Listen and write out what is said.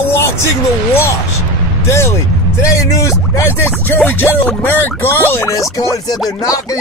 Watching The Wash Daily. Today in news, United States Attorney General Merrick Garland has come and said they're not going to